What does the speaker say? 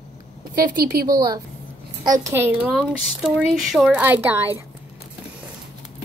50 people left. Okay, long story short, I died.